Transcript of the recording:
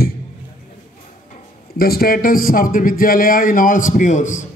The status of the Vidyalaya in all spheres.